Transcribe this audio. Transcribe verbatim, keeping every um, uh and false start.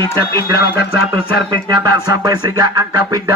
Cep Indra lakukan satu servis nyata sampai sehingga angka pindah.